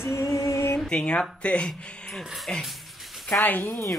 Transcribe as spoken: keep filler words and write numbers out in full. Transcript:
Tem até é, carrinho.